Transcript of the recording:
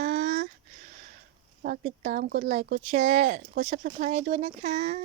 ฝากติดตามกดไลค์กดแชร์กด subscribe ด้วยนะคะ